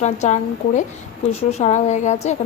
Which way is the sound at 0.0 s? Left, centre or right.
Left.